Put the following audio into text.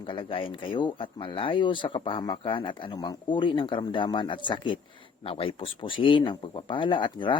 Kalagayan kayo at malayo sa kapahamakan at anumang uri ng karamdaman at sakit. Naway puspusin ang pagpapala at grasya.